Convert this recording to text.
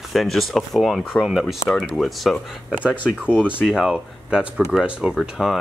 than just a full-on chrome that we started with. So that's actually cool to see how that's progressed over time.